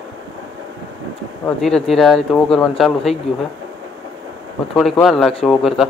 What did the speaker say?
હવે ધીરે ધીરે આ રીતે ઓગળવાનું ચાલુ થઈ ગયું છે, થોડીક વાર લાગશે ઓગળતા.